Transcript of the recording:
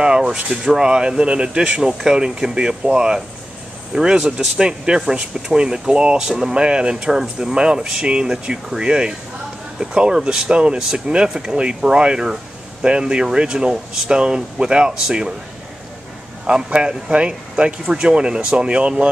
Hours to dry, and then an additional coating can be applied. There is a distinct difference between the gloss and the matte in terms of the amount of sheen that you create. The color of the stone is significantly brighter than the original stone without sealer. I'm Pat and Paint. Thank you for joining us on the online.